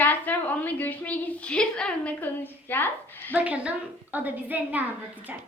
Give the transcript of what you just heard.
Biraz sonra onunla görüşmeye gideceğiz. Onunla konuşacağız. Bakalım o da bize ne anlatacak.